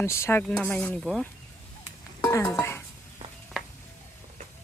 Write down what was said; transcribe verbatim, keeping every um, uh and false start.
শাক নামাইয়া নিব।